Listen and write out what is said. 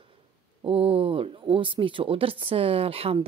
وسميتو ودرت الحامضه.